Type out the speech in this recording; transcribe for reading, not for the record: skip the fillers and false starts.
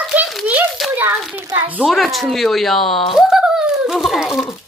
Paket niye zor arkadaşlar? Zor açılıyor ya.